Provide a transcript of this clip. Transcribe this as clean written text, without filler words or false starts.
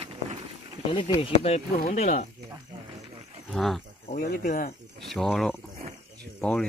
Cov leej twg siv pais pw hauv ntej lawm? Hauv yog leej twg? Xyov los, tsis paub li.